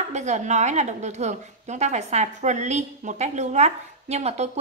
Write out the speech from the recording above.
Bây giờ nói là động từ thường, chúng ta phải xài fluently, một cách lưu loát. Nhưng mà tôi quên.